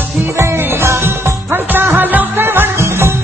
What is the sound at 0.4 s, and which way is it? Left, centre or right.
Music, right.